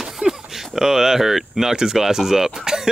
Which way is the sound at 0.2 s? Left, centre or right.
Right.